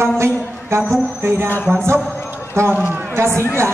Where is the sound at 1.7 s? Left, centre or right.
Right.